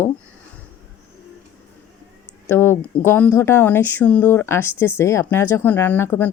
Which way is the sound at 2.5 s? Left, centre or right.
Centre.